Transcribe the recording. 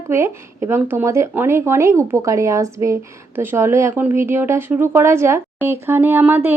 এবং তোমাদের অনেক অনেক উপকারে আসবে। তো চলো এখন ভিডিওটা শুরু করা যাক। এখানে আমাদের।